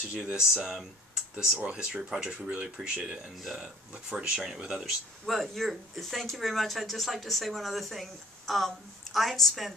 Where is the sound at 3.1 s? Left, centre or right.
Centre.